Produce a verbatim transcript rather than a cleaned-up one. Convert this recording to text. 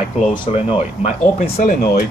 Closed solenoid. My open solenoid.